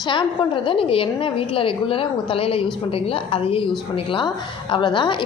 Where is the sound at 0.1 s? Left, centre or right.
Left.